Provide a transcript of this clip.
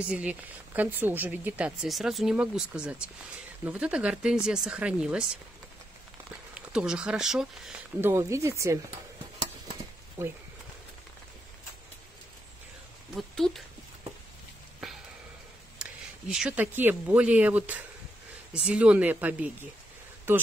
К концу уже вегетации, сразу не могу сказать. Но вот эта гортензия сохранилась. Тоже хорошо. Но видите, ой, вот тут еще такие более вот зеленые побеги.